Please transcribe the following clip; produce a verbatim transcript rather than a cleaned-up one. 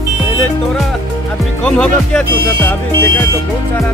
पहले थोड़ा अभी कम होगा क्या सोचा था, अभी देखा तो बहुत सारा।